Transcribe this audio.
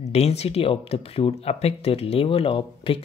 Density of the fluid affect the level of friction.